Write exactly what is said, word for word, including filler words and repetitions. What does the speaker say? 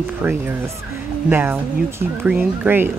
Prayers. Now, you keep bringing great.